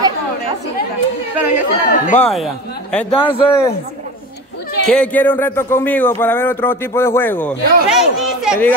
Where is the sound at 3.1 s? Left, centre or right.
Centre.